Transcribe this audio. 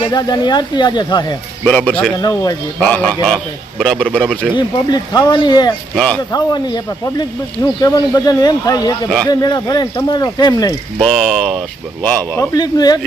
દાદાની આરતી આજે થાય. બરાબર છે. રાતે 9 વાગે, 12 વાગે રાતે. બરાબર છે. જેમ પબ્લિક ખાવાની છે તો ખાવાની છે, પણ પબ્લિક નું કહેવાનું બધાનું એમ થાય છે કે બધે મેળા ભરે ને તમારો કેમ નહીં? બસ બસ, વાહ વાહ. પબ્લિક નું એક.